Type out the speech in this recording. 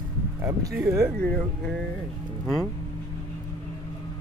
I'm still ugly though. Yeah. Mm-hmm.